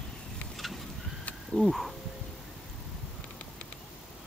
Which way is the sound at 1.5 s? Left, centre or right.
Centre.